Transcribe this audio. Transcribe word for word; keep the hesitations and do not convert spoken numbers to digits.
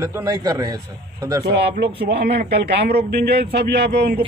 तो नहीं कर रहे हैं सर सदर साहब। तो आप लोग सुबह में कल काम रोक देंगे सब या उनको?